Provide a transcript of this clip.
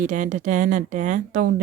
တန်းတစ်တန်းနှစ်တန်းသုံးတ